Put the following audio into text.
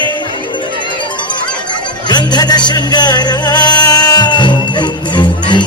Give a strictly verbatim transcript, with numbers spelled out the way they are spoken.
ಗಂಧದ ಶೃಂಗಾರ.